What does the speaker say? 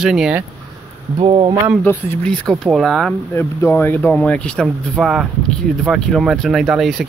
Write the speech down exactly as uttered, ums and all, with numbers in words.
Że nie, bo mam dosyć blisko pola do domu, jakieś tam dwa kilometry, najdalej jest.